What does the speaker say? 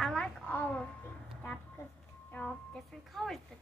I like all of these. That because they're all different colors, but